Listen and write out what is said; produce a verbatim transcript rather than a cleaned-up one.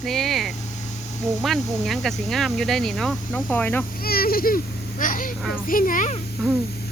นี่ปลูกมันปลูกหยังกะสิงามอยู่ได้นี่เนาะน้องพลอยเนาะ อ้าว สินะ อืม